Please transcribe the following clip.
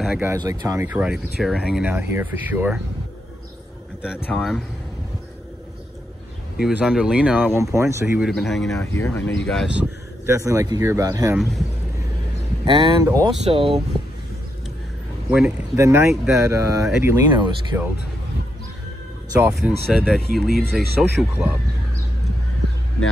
I had guys like Tommy Karate Patera hanging out here for sure at that time. He was under Lino at one point, so he would have been hanging out here. I know you guys definitely like to hear about him. And also, when the night that Eddie Lino was killed, it's often said that he leaves a social club.